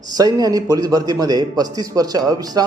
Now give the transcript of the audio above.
सैन्य आणि पोलीस भरतीमध्ये 35 वर्ष अविश्रांत.